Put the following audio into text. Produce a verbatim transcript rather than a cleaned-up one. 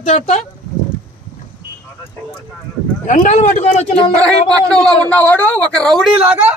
ఎండలు పట్టుకొని వచ్చిన ఇబ్రహీంపట్నంలో ఉన్నవాడు ఒక రౌడీ లాగా.